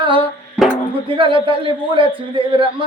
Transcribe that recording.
బుద్ధిగల తల్లి భూలక్ష్మీదేవి రమ్మ.